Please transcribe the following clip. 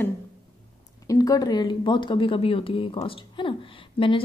Incurred rarely, बहुत कभी कभी होती है ये कॉस्ट, है ना। मैनेजर।